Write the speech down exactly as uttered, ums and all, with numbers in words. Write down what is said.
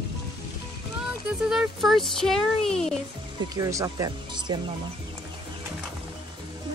Look, this is our first cherries. Pick yours off that stem, Mama.